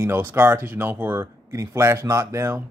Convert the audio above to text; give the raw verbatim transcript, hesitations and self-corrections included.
You know, Scar Tissue known for getting flash knockdown.